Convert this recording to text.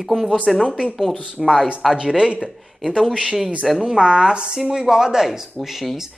E como você não tem pontos mais à direita, então o x é no máximo igual a 10. O x